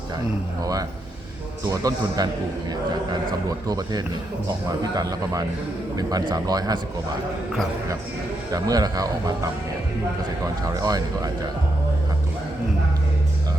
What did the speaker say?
ใช่เพราะว่า ตัวต้นทุนการปลูกเนี่ยจากการสำรวจทั่วประเทศเนี่ยออกมาที่ตันละประมาณ 1,350 กว่าบาท ครับ ครับแต่เมื่อราคาออกมาต่ำเนี่ยเกษตรกรชาวไร่อ้อยเนี่ยก็อาจจะขาดทุน